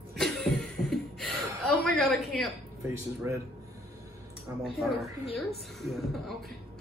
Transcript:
Oh my god, I can't. Face is red. I'm on fire. Yours? Yeah. Okay.